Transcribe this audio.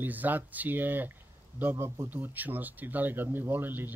Civilizacije, doba budućnosti, da li ga mi voleli ili